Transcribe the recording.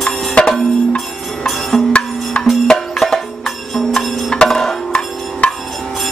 (no speech)